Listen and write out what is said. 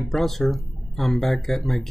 Browser, I'm back at my